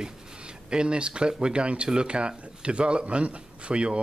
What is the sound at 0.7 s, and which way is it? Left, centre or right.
Speech, right.